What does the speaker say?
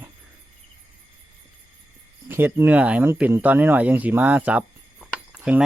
เฮ็ดเนื้อให้มันเป็นตอนน้อยๆ จั่งสิมาสับเครื่องใน